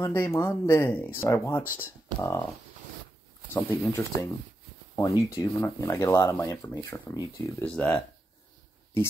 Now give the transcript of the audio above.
Monday, Monday. So I watched something interesting on YouTube, and I get a lot of my information from YouTube, is that the